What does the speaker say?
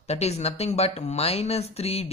That is nothing but minus 3